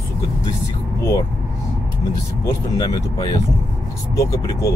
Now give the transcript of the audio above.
Сука, до сих пор. Мы до сих пор вспоминаем эту поездку. Столько приколов.